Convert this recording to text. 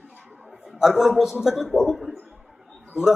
আর কোনো প্রশ্ন থাকলে বলো তোমরা।